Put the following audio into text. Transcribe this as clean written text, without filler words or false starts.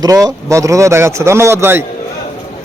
ভদ্রতা দেখাচ্ছে। ধন্যবাদ ভাই।